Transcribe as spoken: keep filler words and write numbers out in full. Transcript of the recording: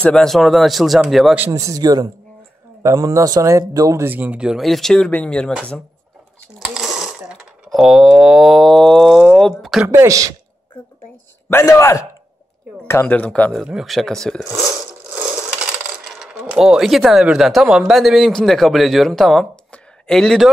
Ben sonradan açılacağım diye. Bak şimdi siz görün. Ben bundan sonra hep dolu dizgin gidiyorum. Elif çevir benim yerime kızım. Şimdi Hop, kırk beş. kırk beş. Bende var. Yok. Kandırdım kandırdım. Yok, şaka söylüyorum. O iki tane birden. Tamam, ben de benimkini de kabul ediyorum. Tamam. elli dört.